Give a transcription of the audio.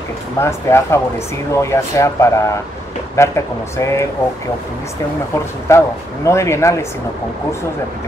Que más te ha favorecido, ya sea para darte a conocer o que obtuviste un mejor resultado, no de bienales, sino concursos de arquitectura.